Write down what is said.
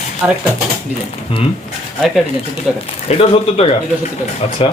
আরেকটা ডিজাইন। আরেকটা ডিজাইন 70 টাকা। এটাও 70 টাকা। এটা 70 টাকা। আচ্ছা।